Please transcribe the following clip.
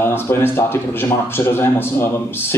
Na Spojené státy, protože má přirozené moc.